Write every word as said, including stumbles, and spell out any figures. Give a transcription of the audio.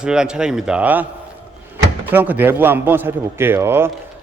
한 차량입니다. 트렁크 내부 한번 살펴볼게요.